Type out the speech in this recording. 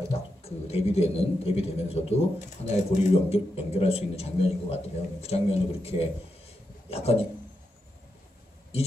딱 그 대비되면서도 하나의 고리를 연결할 수 있는 장면인 것 같아요. 그 장면을 그렇게 약간.